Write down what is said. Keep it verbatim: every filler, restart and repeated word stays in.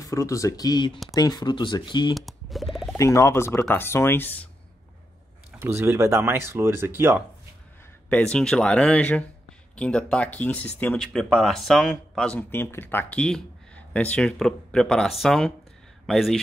Frutos aqui, tem frutos aqui, tem novas brotações. Inclusive ele vai dar mais flores aqui, ó. Pezinho de laranja, que ainda tá aqui em sistema de preparação. Faz um tempo que ele tá aqui, né, sistema de preparação, mas aí